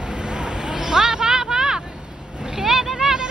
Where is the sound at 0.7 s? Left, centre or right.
Centre.